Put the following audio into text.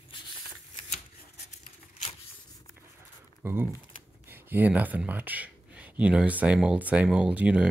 Ooh, yeah, nothing much. You know, same old, same old, you know.